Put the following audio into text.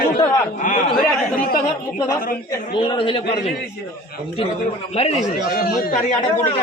মুখটা ধর, ধরে আছে, তুই মুখটা ধর, মুখটা ধর, মুখটা ধরলে পারবি না। তুই মেরে দিস. মুখটার ইয়াটা বডিটা।